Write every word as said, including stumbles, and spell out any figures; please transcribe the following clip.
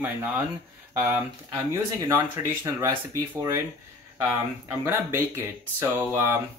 My naan. Um, I'm using a non-traditional recipe for it. Um, I'm gonna bake it. So um,